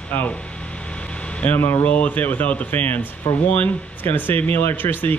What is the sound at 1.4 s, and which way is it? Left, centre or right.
Speech, left.